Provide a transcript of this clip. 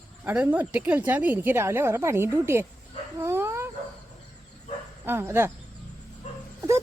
അവിടെ ഒന്ന് ഒറ്റയ്ക്ക് കളിച്ചാൽ മതി, എനിക്ക് രാവിലെ വേറെ പണിയുണ്ട് കുട്ടിയെ. ആ അതാ അതാ.